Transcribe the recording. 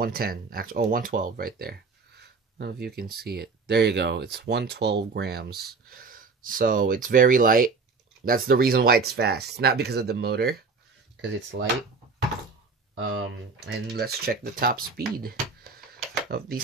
110, actually, oh, 112 right there. I don't know if you can see it. There you go. It's 112 grams. So it's very light. That's the reason why it's fast. It's not because of the motor, because it's light. And let's check the top speed of the